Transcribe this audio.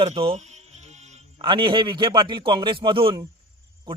करतो आणि हे विखे पाटील काँग्रेसमधून.